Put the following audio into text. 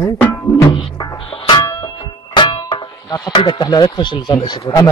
لا تحط إيدك تحت، لا يكفش الظرف.